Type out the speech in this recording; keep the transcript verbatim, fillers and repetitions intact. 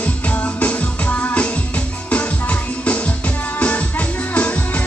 ทำลงไป เพราะใจปรารถนา